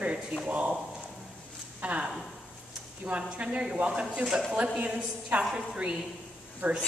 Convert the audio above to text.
To you all. If you want to turn there, you're welcome to, but Philippians chapter 3, verse